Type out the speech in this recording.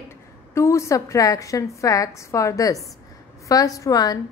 Two subtraction facts for this. First one,